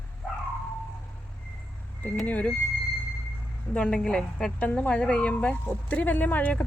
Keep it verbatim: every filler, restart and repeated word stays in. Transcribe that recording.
ഇങ്ങനെയൊരു ഇതുണ്ടെങ്കിലേ പെട്ടെന്ന് മഴ പെയ്യുമ്പോൾ, ഒത്തിരി വലിയ മഴയൊക്കെ.